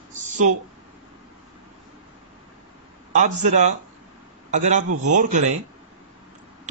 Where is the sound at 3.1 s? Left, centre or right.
Right.